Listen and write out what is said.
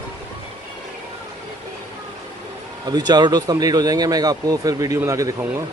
अभी चारों dose complete हो जाएंगे, मैं आपको फिर वीडियो बना के दिखाऊंगा।